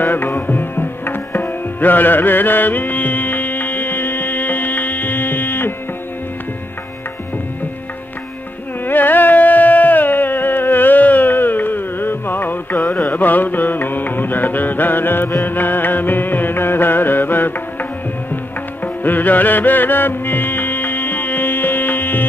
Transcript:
जल बिन।